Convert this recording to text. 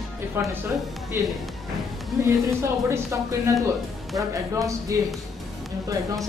F1S වල තියෙන්නේ. මේ හේතු නිසා ඔබට ස්ටක් වෙන්නේ නැතුව ගොඩක් ඇඩ්වාන්ස් ගේම්ස් එහෙම නැත්නම් ඇඩ්වාන්ස්.